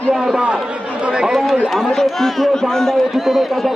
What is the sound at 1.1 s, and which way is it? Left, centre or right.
Speech, right.